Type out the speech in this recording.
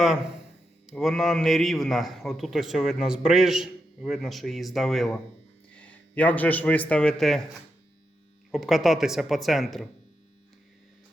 Вона нерівна. Отут ось видно збриж, видно, що її здавило. Як же ж виставити, обкататися по центру?